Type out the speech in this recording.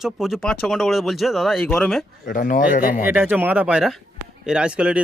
প্রচুর 5-6 ঘন্টা করে বলছে দাদা এই গরমে। এটা নর, এটা মাদা। এটা হচ্ছে মাদা পায়রা। এর আইস কোয়ালিটি।